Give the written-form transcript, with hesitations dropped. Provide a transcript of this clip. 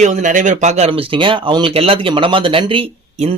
வந்து நிறைய பேர் பார்க்க ஆரம்பிச்சிட்டீங்க. அவங்களுக்கு எல்லாத்துக்கும் மனமார்ந்த நன்றி. இந்த